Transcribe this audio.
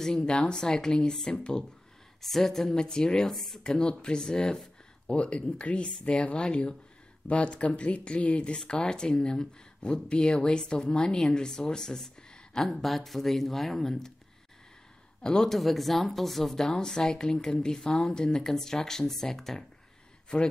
Using downcycling is simple. Certain materials cannot preserve or increase their value, but completely discarding them would be a waste of money and resources and bad for the environment. A lot of examples of downcycling can be found in the construction sector. For